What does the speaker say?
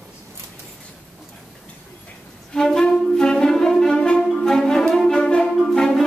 (no speech)